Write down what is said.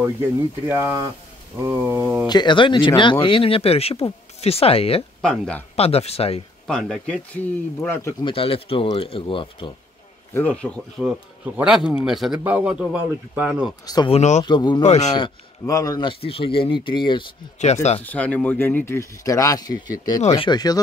Γεννήτρια. Και εδώ είναι και μια περιοχή που φυσάει, ε. Πάντα. Πάντα φυσάει. Πάντα. Και έτσι μπορώ να το εκμεταλλευτώ εγώ αυτό. Εδώ στο χωράφι μου μέσα, δεν πάω να το βάλω εκεί πάνω. Στο βουνό. Στο βουνό. Όχι. Να βάλω να στήσω γεννήτριες. Και αυτά. Τις ανεμογεννήτριες, τις τεράστιες και τέτοια. Όχι, όχι, εδώ.